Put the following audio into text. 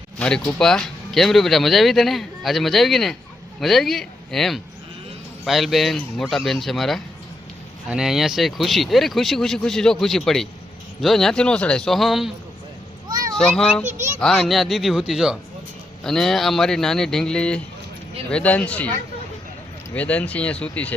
મારી કુપા, કેમ રહ્યું બેટા? મજા આવી તને આજે? મજા આવી ગઈ ને? મજા આવી ગઈ એમ. પાયલબેન મોટા બેન છે મારા. અને અહીંયા છે ખુશી. અરે ખુશી, ખુશી, ખુશી, જો ખુશી પડી. જો ત્યાંથી નો ચડાય. સોહમ, સોહમ, હા, ત્યાં દીદી હોતી જો. અને આ મારી નાની ઢીંગલી વેદાંશી, વેદાંશી અહીંયા સૂતી છે.